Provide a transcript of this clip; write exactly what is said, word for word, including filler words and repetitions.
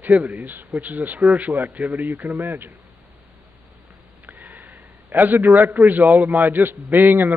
Activities, which is a spiritual activity you can imagine. As a direct result of my just being in the